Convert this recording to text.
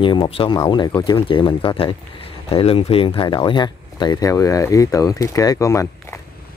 Như một số mẫu này cô chú anh chị mình có thể luân phiên thay đổi ha, tùy theo ý tưởng thiết kế của mình.